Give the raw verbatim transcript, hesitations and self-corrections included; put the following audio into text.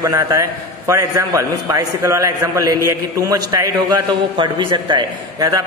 बनाता है। For example means bicycle वाला एग्जाम्पल ले लिया कि too much tight होगा तो वो फट भी सकता है, या तो।